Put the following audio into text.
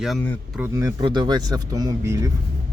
Я не продавець автомобілів.